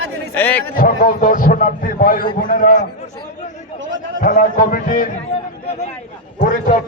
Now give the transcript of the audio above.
সকল দর্শনার্থী ভাই ও বোনেরা, খেলা কমিটির পরিচালক।